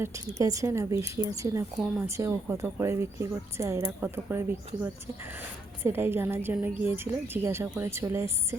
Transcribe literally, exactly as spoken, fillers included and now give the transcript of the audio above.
ঠিক আছে না বেশি আছে না কম আছে, ও কত করে বিক্রি করছে আর এরা কত করে বিক্রি করছে সেটাই জানার জন্য গিয়েছিল, জিজ্ঞাসা করে চলে এসছে।